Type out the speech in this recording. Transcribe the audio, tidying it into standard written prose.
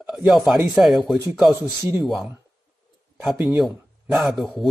要法利赛人回去告诉希律王，他并用那个胡。